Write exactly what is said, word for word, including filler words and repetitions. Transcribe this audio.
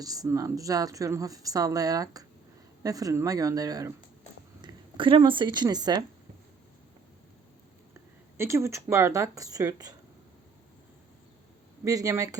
Açısından düzeltiyorum hafif sallayarak ve fırınıma gönderiyorum. Kreması için ise iki buçuk bardak süt, bir yemek